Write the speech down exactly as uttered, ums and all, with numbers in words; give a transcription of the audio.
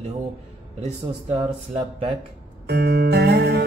اللي هو Resostar Slapback.